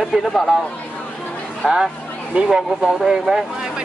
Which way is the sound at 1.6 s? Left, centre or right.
Centre.